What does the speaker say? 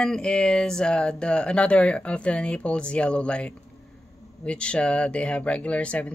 Is the another of the Naples Yellowlite, which they have regular 7